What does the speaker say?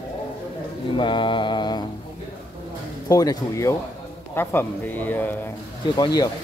Nhưng mà phôi là chủ yếu, tác phẩm thì chưa có nhiều.